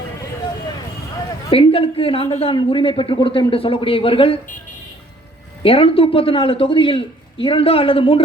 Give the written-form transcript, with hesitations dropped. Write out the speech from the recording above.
பெண்களுக்கு நாங்கள் தான் உரிமை பெற்றுக் கொடுத்தோம் என்று சொல்லக்கூடிய இவர்கள் 234 தொகுதியில் 2 அல்லது 3.